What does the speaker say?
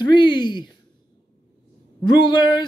Three rulers.